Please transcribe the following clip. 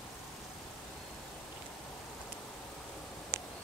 (no speech)